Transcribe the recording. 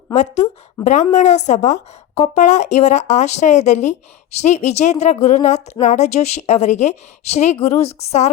ಮತ್ತು ಬ್ರಾಹ್ಮಣ ಸಭಾ ಕೊಪ್ಪಳ ಇವರ ಆಶ್ರಯದಲ್ಲಿ ಶ್ರೀ ವಿಜೇಂದ್ರ ಗುರುನಾಥ್ ನಾಡಜೋಶಿ ಅವರಿಗೆ ಶ್ರೀ ಗುರು.